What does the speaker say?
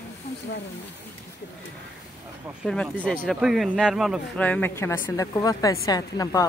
Hörmətli izləyicilər, bu gün Nərimanov rayon məhkəməsində Qubad bəy səhhəti ilə bağlı.